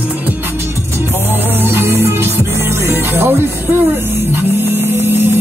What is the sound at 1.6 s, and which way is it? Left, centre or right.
Music, right.